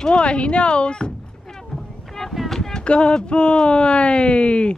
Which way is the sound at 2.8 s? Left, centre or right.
Left.